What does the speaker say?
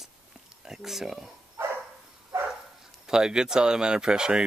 Like so. Apply a good solid amount of pressure.